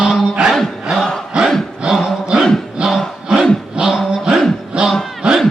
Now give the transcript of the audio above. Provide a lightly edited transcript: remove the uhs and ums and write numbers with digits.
আল্লাহ আল্লাহ আল্লাহ আল্লাহ আল্লাহ।